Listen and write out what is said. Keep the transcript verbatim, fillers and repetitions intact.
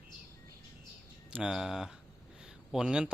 อ่า โอนเงิน